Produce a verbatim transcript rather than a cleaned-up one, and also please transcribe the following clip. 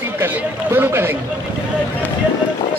कर ले, दोनों करेंगे।